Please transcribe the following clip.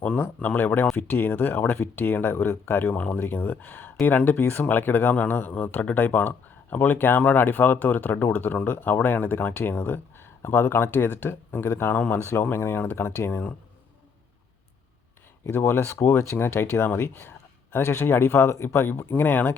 ഒന്ന് നമ്മൾ എവിടെയാണ് ഫിറ്റ് ചെയ്യുന്നത് അവിടെ ഫിറ്റ് ചെയ്യേണ്ട ഒരു കാര്യവുമാണ് വന്നിരിക്കുന്നത്. ഈ രണ്ട് പീസും ഇളക്കിയെടുക്കാവുന്നതാണ്, ത്രെഡ് ടൈപ്പാണ്. അപ്പോൾ ഈ ക്യാമറയുടെ അടിഭാഗത്ത് ഒരു ത്രെഡ് കൊടുത്തിട്ടുണ്ട്, അവിടെയാണ് ഇത് കണക്ട് ചെയ്യുന്നത്. അപ്പോൾ അത് കണക്ട് ചെയ്തിട്ട് നിങ്ങൾക്കിത് കാണുമ്പോൾ മനസ്സിലാവും എങ്ങനെയാണ് ഇത് കണക്ട് ചെയ്യുന്നതെന്ന്. ഇതുപോലെ സ്ക്രൂ വെച്ച് ഇങ്ങനെ ടൈറ്റ് ചെയ്താൽ മതി. അതിനുശേഷം ഈ അടിഭാഗം ഇപ്പോൾ ഇങ്ങനെയാണ്.